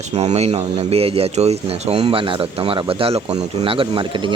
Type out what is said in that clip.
10મો મહિનો અને 2024ને સોમવારના રોજ તમારા બધા લોકોનું જુનાગઢ માર્કેટિંગ.